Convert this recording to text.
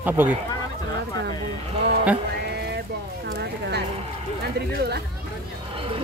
Apa ki? Hah? Antri dulu lah.